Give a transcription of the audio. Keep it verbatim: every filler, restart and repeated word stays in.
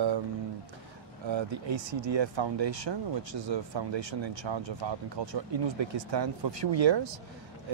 Um, uh, the A C D F Foundation, which is a foundation in charge of art and culture in Uzbekistan for a few years.